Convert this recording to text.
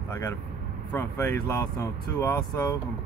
I got a front phase loss on 2 also. I'm